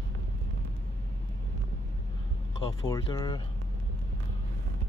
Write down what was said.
Cup holder.